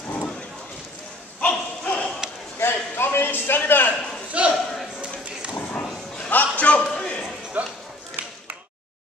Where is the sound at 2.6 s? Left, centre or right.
Left.